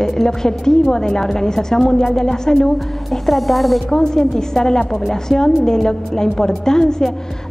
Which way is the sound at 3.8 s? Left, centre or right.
Centre.